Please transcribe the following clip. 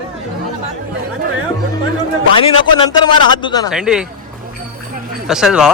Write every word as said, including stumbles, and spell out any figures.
पाणी नको, नंतर मारा हात धुताना. सँडी, कसं आहे भावा?